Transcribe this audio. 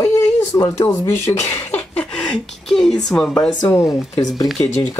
Olha isso, mano. Tem uns bichos aqui. Que que é isso, mano? Parece aqueles brinquedinhos de